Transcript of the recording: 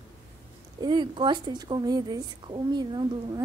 Ele gosta de comida, ele se combinando.